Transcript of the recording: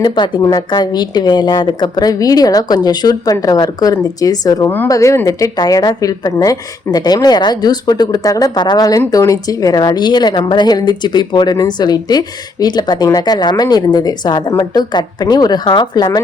பார்த்தீங்கன்னாக்கா வீட்டு வேலை, அதுக்கப்புறம் வீடியோலாம் கொஞ்சம் ஷூட் பண்ணுற ஒர்க்கும் இருந்துச்சு. ஸோ ரொம்பவே வந்துட்டு டயர்டாக ஃபீல் பண்ணேன். இந்த டைமில் யாராவது ஜூஸ் போட்டு கொடுத்தாங்கன்னா பரவாயில்லன்னு தோணுச்சு. வேறு வழியே இல்லை, நம்ம தான் எழுந்திரிச்சு போய் போடணும்னு சொல்லிட்டு வீட்டில் பார்த்தீங்கன்னாக்கா லெமன் இருந்தது. ஸோ அதை மட்டும் கட் பண்ணி ஒரு ஹாஃப் லெமன்.